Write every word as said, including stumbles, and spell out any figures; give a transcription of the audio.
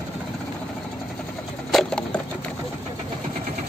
(no speech)